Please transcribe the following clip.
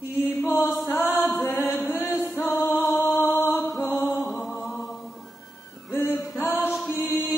I posadzę wysoko, by ptaszki.